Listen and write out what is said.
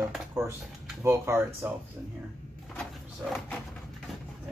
Of course, Vulcar itself is in here. So.